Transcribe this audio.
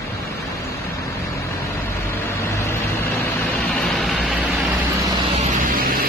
(no speech)